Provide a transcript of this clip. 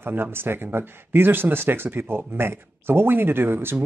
I'm not mistaken, but these are some mistakes that people make. So what we need to do is we